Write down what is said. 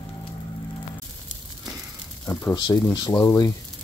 I'm proceeding slowly.